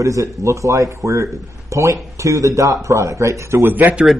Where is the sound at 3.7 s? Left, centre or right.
Right.